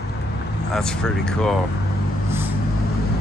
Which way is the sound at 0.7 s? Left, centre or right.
Centre.